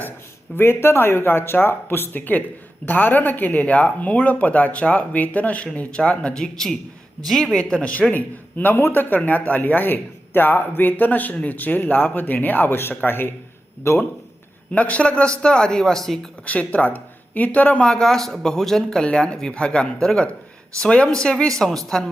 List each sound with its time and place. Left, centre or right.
0.5 s a man's voice: left; by 7.6 s centre
7.7 s speech: left
8.1 s a man's voice: left
13.8 s a man's voice: left
14.7 s a man's voice: left; by 16.2 s centre
16.5 s speech: left
17.8 s a man's voice: centre